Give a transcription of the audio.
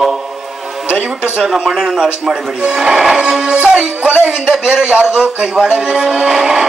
ದಯವಿಟ್ಟು ಸರ್, ನಮ್ಮ ಅಣ್ಣನನ್ನು ಅರೆಸ್ಟ್ ಮಾಡಬೇಡಿ ಸರ್. ಈ ಕೊಲೆ ಹಿಂದೆ ಬೇರೆ ಯಾರ್ದೋ ಕೈವಾಡವಿದೆ ಸರ್.